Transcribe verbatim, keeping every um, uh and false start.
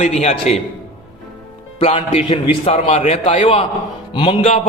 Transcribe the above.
રહ્યા છે. પ્લાન્ટેશન વિસ્તારમાં રહેતા એવા મંગા.